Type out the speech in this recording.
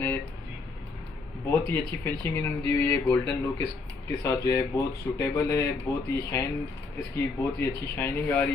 है। बहुत ही अच्छी फिनिशिंग इन्होंने दी हुई है। गोल्डन लुक इसके साथ जो है बहुत सूटेबल है, बहुत ही शाइन, इसकी बहुत ही अच्छी शाइनिंग आ रही।